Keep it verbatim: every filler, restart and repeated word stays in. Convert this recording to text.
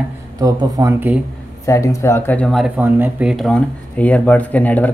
तो Oppo phone की settings पे आकर जो हमारे फ़ोन में पीट्रॉन ईयरबड्स के नेटवर्क।